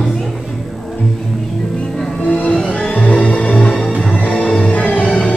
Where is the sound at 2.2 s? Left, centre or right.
Left.